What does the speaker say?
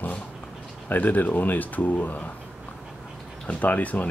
Either that the owner is too 很大力是吗？